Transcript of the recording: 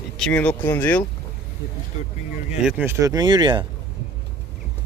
2009 yil. 74 ming yurgan. 74 ming yurgan.